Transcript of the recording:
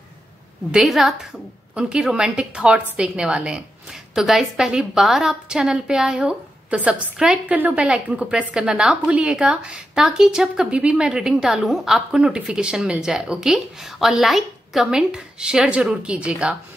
देर रात उनकी romantic thoughts देखने वाले हैं। तो गाइस, पहली बार आप चैनल पे आए हो तो सब्सक्राइब कर लो, बेल आइकन को प्रेस करना ना भूलिएगा, ताकि जब कभी भी मैं रीडिंग डालूं आपको नोटिफिकेशन मिल जाए। ओके, और like comment share जरूर कीजिएगा।